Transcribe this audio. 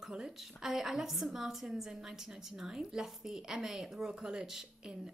College. I left St Martin's in 1999, left the MA at the Royal College in